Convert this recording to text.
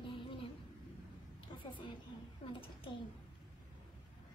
ដែរណាក៏ស្អាតដែរបានតែឈុតគេង។